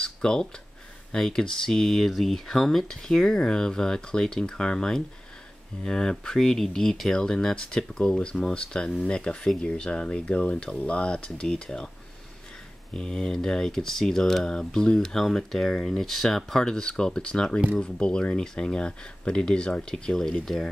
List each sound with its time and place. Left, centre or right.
0.0 s a sound: centre
1.1 s speech: centre
12.9 s speech: centre